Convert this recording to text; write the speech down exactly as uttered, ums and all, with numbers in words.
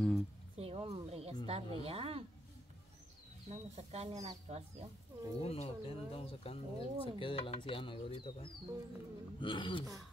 Sí, hombre, ya es tarde ya. No vamos a sacar ni una actuación. Uno, apenas estamos sacando, se queda el anciano ahorita, pues.